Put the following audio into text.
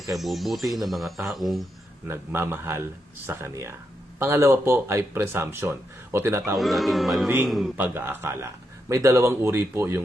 Ikabubuti ng mga taong nagmamahal sa Kanya. Pangalawa po ay presumption o tinatawag nating maling pag-aakala. May dalawang uri po yung